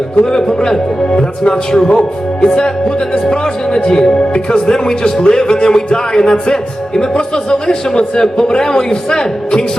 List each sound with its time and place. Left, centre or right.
0.3 s speech: centre